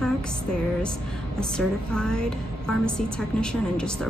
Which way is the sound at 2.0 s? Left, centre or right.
Centre.